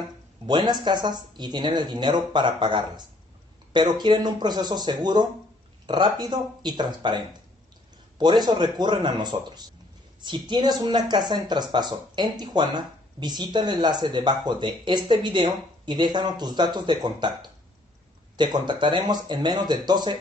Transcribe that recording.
Buenas casas y tienen el dinero para pagarlas, pero quieren un proceso seguro, rápido y transparente. Por eso recurren a nosotros. Si tienes una casa en traspaso en Tijuana, visita el enlace debajo de este video y déjanos tus datos de contacto. Te contactaremos en menos de 12